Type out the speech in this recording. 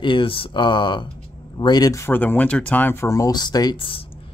Is rated for the winter time for most states.